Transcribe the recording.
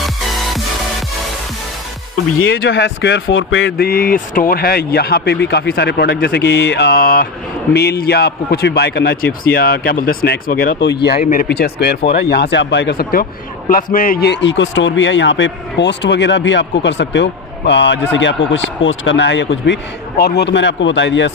तो ये जो है स्क्वायर 4 पे दी स्टोर है, यहाँ पे भी काफ़ी सारे प्रोडक्ट जैसे कि मील या आपको कुछ भी बाय करना है, चिप्स या क्या बोलते हैं स्नैक्स वगैरह, तो यही मेरे पीछे स्क्वायर 4 है, यहाँ से आप बाय कर सकते हो। प्लस में ये इको स्टोर भी है, यहाँ पे पोस्ट वगैरह भी आपको कर सकते हो, जैसे कि आपको कुछ पोस्ट करना है या कुछ भी, और वो तो मैंने आपको बता दिया।